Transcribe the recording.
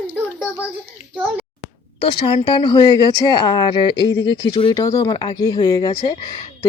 তো স্নান টান হয়ে গেছে, আর এইদিকে খিচুড়িটাও তো আমার আগেই হয়ে গেছে। তো।